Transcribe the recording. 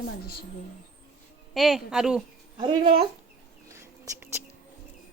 ए आरू. अरे, इकडे बघ.